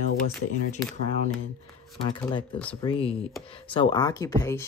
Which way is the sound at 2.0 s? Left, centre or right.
Centre.